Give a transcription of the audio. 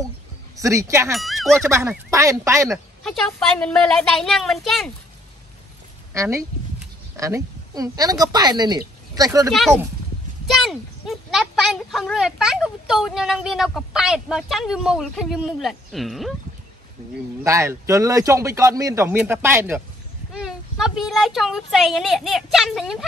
សេរីចាស់ស្គាល់ច្បាស់ណាស់ប៉ែនប៉ែន ហើយចុះប៉ែនមិនមើលលើដៃហ្នឹងមិនចាន់ អានេះអានេះអាហ្នឹងក៏ប៉ែនដែរនេះតែគ្រាន់តែធំ ចាន់ដែលប៉ែនវាធំរួចប៉ែនក៏ទូចនៅនឹងវានៅកប៉ែតបើចាន់វាមូលឃើញវាមូល មិនដែលចុះលើចុងពីគាត់មានតែមានតែប៉ែនទេ មកពីលើចុងវាផ្សេងនេះនេះចាន់ខ្ញុំ។